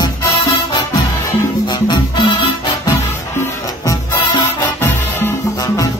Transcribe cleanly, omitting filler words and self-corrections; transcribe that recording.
(no speech)